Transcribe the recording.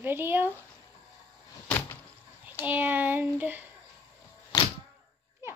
Video. And yeah.